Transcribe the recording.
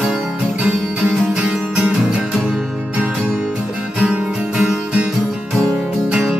(no speech)